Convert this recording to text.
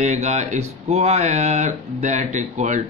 Square that equal.